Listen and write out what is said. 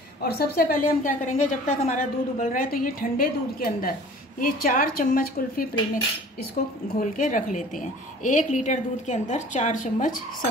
और सबसे पहले हम क्या करेंगे, जब तक हमारा दूध उबल रहा है तो ये ठंडे दूध के अंदर ये 4 चम्मच कुल्फ़ी प्रीमिक्स इसको घोल के रख लेते हैं। 1 लीटर दूध के अंदर 4 चम्मच।